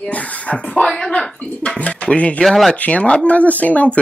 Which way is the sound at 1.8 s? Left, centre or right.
Left.